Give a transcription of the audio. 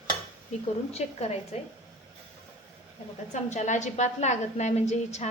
हे करून चेक करायचं आहे. हे बघा, चमच्याला अजिबात लागत नाही, म्हणजे ही छान.